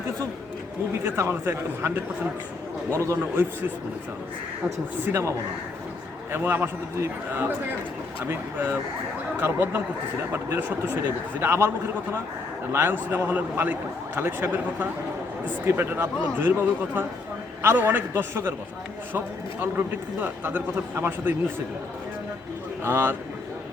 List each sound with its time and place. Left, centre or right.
1.0 s speech: right
2.9 s speech: right
5.1 s speech: right
6.3 s speech: right
12.7 s speech: right
22.8 s speech: right